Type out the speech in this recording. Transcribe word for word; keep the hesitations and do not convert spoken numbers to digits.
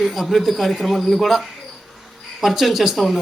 అభివృద్ధి కార్యక్రమాలన్నీ కూడా పరిచయం చేస్తూ ఉన్నారు.